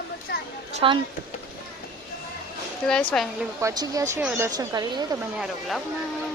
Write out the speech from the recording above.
છન. તો guys, finally પહોંચી ગયા છે. હવે દર્શન કરી લઈએ, તો બન્યા રહો બ્લોગમાં.